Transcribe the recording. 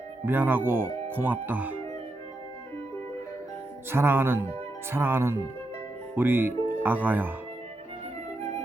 미안하고 고맙다. 사랑하는 사랑하는 우리 아가야.